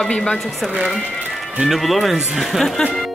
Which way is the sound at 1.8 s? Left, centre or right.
Centre.